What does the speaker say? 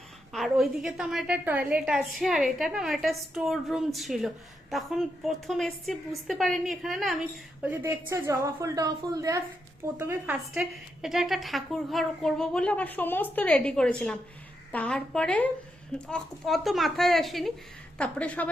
আর ওইদিকে তো আমার একটা টয়লেট আছে, আর এটা না আমার একটা স্টোর রুম ছিল। তখন প্রথম এসছি, বুঝতে পারিনি এখানে না আমি ওই যে দেখছো জবা ফুল টবা ফুল দেওয়া, প্রথমে ফার্স্টে এটা একটা ঠাকুর ঘর করবো বলে আমার সমস্ত রেডি করেছিলাম। তারপরে অত মাথায় আসেনি, তারপরে সবাই।